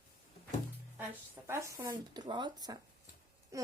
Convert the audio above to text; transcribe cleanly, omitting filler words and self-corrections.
Значить, це перше, що вона мені подарувала, це. Ну,